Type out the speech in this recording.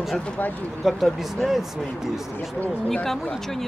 Как-то объясняет свои действия, что он? Никому ничего не.